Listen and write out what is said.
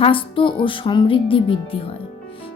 স্বাস্থ্য ও সমৃদ্ধি বৃদ্ধি হয়।